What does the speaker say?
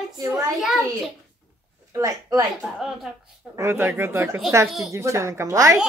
Лайки. Лайки. Вот так, вот так вот. Ставьте девчонкам лайки.